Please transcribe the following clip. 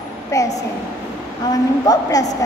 पैसे। अब हम इनको प्लस।